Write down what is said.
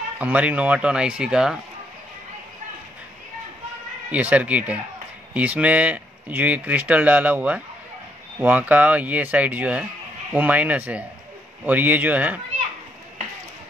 हमारी नोवाटोन आईसी का ये सर्किट है। इसमें जो ये क्रिस्टल डाला हुआ है वहाँ का ये साइड जो है वो माइनस है और ये जो है।